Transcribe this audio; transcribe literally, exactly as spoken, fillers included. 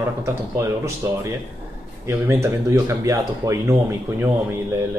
Raccontato un po' le loro storie e ovviamente avendo io cambiato poi i nomi, i cognomi, le, le